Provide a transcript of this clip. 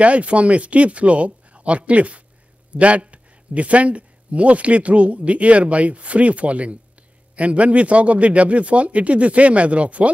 Detached from a steep slope or cliff that descend mostly through the air by free falling. And when we talk of the debris fall, it is the same as rock fall.